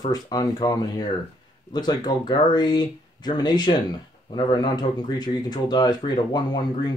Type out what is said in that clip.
First uncommon here. Looks like Golgari Germination. Whenever a non-token creature you control dies, create a 1/1 green